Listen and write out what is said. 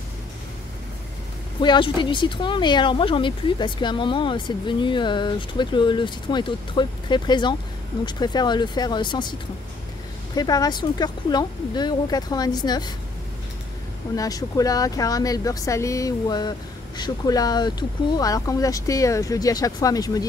Vous pouvez rajouter du citron, mais alors moi j'en mets plus parce qu'à un moment c'est devenu, je trouvais que le citron était trop, très présent, donc je préfère le faire sans citron. Préparation cœur coulant, 2,99 €. On a chocolat, caramel, beurre salé ou chocolat tout court. Alors quand vous achetez, je le dis à chaque fois, mais je me dis